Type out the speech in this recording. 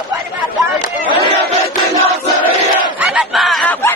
أنا بنت الناصرية. أبد ما.